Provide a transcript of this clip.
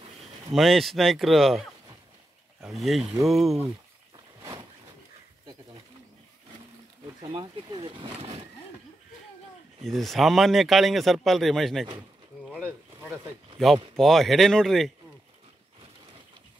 ಮಹೇಶ್ ನಾಯ್ಕರು, ಅಯ್ಯಯ್ಯೋ. ಇದು ಸಾಮಾನ್ಯ ಕಾಳಿಂಗ ಸರ್ಪ ಅಲ್ರಿ ಮಹೇಶ್ ನಾಯ್ಕರು. ಯಪ್ಪ, ಹೆಡೆ ನೋಡ್ರಿ.